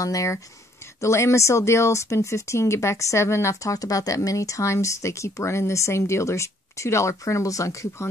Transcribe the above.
On there. The Lamisil deal, spend 15, get back 7. I've talked about that many times. They keep running the same deal. There's $2 printables on coupon.